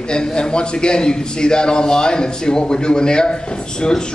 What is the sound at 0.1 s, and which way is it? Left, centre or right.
A man's voice, left.